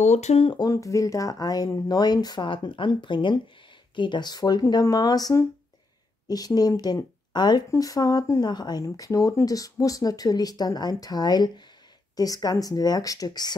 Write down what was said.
Knoten und will da einen neuen Faden anbringen, geht das folgendermaßen. Ich nehme den alten Faden nach einem Knoten, das muss natürlich dann ein Teil des ganzen Werkstücks